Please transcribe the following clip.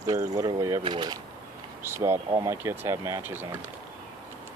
They're literally everywhere. Just about all my kits have matches in them.